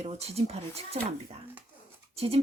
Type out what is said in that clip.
지진파를 측정합니다.